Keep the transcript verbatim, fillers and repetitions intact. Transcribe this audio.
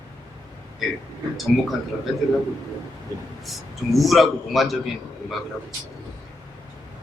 예, 접목한 그런 밴드를 하고 있고요. 좀 우울하고 몽환적인 음악을 하고 있어요.